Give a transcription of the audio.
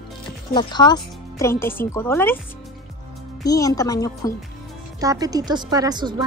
Lacoste, $35 y en tamaño queen. Tapetitos para sus baños.